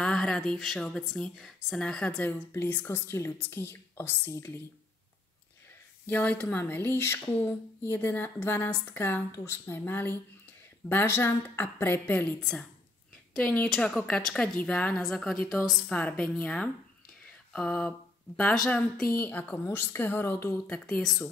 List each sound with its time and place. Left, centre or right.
0.0 s a woman's voice: centre
2.7 s a woman's voice: left
6.0 s a woman's voice: left
12.4 s a woman's voice: centre
15.0 s a woman's voice: centre
15.9 s a woman's voice: centre
17.5 s a sound: centre
18.5 s a woman's voice: centre
19.0 s a woman's voice: left
19.5 s a woman's voice: left
20.8 s a woman's voice: centre